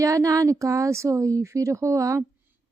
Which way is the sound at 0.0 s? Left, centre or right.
Right.